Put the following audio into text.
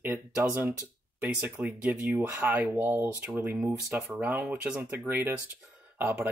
It doesn't basically give you high walls to really move stuff around, which isn't the greatest. But I